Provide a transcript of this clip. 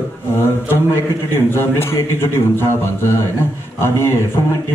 जन्म एकैचोटि हुन्छ, मृत्यु एकैचोटि हुन्छ भन्छ होइन। अनि फिल्ममा।